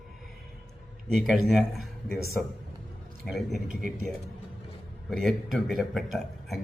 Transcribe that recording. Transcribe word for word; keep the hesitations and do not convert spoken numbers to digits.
ഈ കഴിഞ്ഞ ദിവസം എനിക്ക് കിട്ടിയ ഒരു ഏറ്റവും വിലപ്പെട്ട.